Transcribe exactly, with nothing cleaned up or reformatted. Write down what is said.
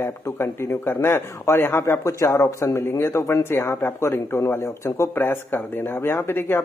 Tap to continue करना है और यहाँ पे आपको चार ऑप्शन मिलेंगे। तो फ्रेंड्स यहाँ पे आपको रिंगटोन वाले ऑप्शन को प्रेस कर देना है। अब यहाँ पे देखिए।